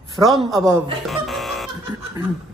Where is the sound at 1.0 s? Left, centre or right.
Centre.